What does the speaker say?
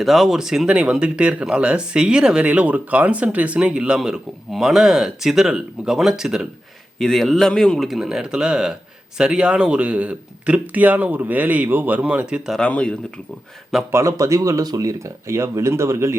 ஏதாவது ஒரு சிந்தனை வந்துக்கிட்டே இருக்கனால செய்கிற வேலையில் ஒரு கான்சன்ட்ரேஷனே இல்லாமல் இருக்கும். மன சிதறல், கவனச்சிதறல், இது எல்லாமே உங்களுக்கு இந்த நேரத்தில் சரியான ஒரு திருப்தியான ஒரு வேலையோ வருமானத்தையோ தராமல் இருந்துகிட்ருக்கும். நான் பல பதிவுகளில் சொல்லியிருக்கேன், ஐயா விழுந்தவர்கள்.